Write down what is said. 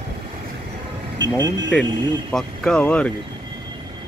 Mountain view பக்காவாக இருக்குது.